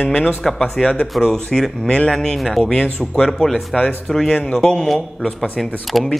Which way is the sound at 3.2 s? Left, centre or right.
Centre.